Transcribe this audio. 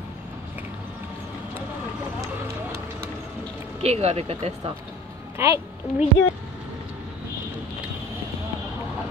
के गरेको त्यस्तो? खै भिडियो।